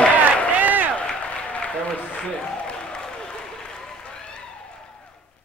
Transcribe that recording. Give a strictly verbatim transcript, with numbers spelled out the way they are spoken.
That was sick.